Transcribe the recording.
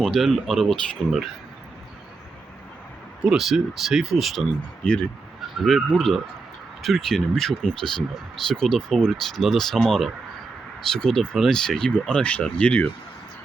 Model araba tutkunları. Burası Seyfi Usta'nın yeri ve burada Türkiye'nin birçok noktasından Skoda Favorit, Lada Samara, Skoda Felicia gibi araçlar geliyor.